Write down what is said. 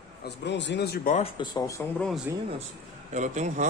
As bronzinas de baixo, pessoal, são bronzinas. Ela tem um